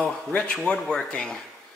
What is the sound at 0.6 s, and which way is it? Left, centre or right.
Speech, centre.